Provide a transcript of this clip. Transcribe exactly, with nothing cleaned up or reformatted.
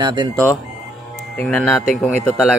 Natin to. Tingnan natin kung ito talaga.